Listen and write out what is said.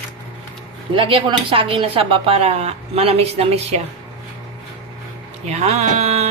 Nilagyan ko ng saging na saba para manamis-namis siya. Yan.